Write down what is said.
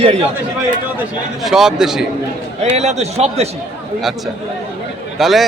সব দেশি। এই এলা দেশি, সব দেশি। আচ্ছা, তাহলে।